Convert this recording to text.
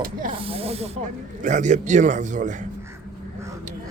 ရာဒီပြင်းလာဆိုလဲ။